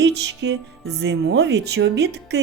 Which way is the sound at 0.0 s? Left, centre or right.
Right.